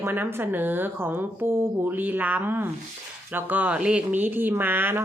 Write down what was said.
มานำเสนอของปู่บุรีรัมย์ แล้วก็เลขมีที่มาเนาะ